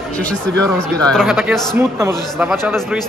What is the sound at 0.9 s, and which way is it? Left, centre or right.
A man's voice, centre.